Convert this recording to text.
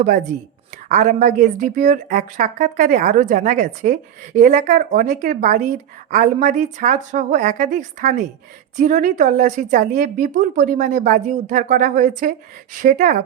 বাজি। আরামবাগ এসডিপিওর এক সাক্ষাৎকারে আরও জানা গেছে, এলাকার অনেকের বাড়ির আলমারি, ছাদ সহ একাধিক স্থানে চিরুনি তল্লাশি চালিয়ে বিপুল পরিমাণে বাজি উদ্ধার করা হয়েছে। সেটা